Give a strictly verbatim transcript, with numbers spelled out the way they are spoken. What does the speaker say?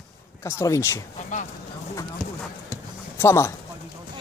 Castrovinci. Fama.